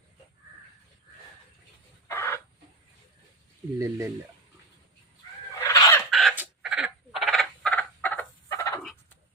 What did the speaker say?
ഇല്ല ഇല്ല ഇല്ല.